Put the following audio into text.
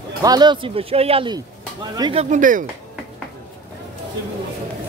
Valeu, Silvio. Deixa eu ir ali. Fica com Deus.